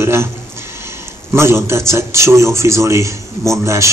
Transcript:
Nagyon tetszett Sólyomfi Zoli mondása.